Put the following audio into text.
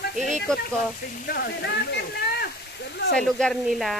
Iikot ko sa lugar nila.